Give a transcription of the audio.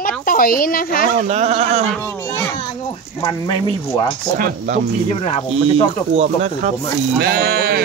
มาต่อยนะคะ เอานะ มันไม่มีผัวเพราะมันทุกทีที่มันหาผมมันจะชอบตบ ขวบนะครับ ตูดผมอะ สี่